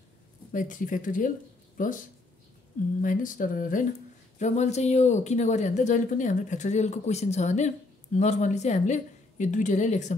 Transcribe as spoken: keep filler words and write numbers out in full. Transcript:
by three factorial plus minus dot होइन। र मैले चाहिँ यो किन गरेँ भन्दा जहिले पनि हाम्रो फ्याक्टोरियलको क्वेसन छ भने नर्मली चाहिँ हामीले यो दुइटैलाई लेख्छौँ।